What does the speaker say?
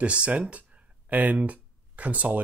descent and consolidation.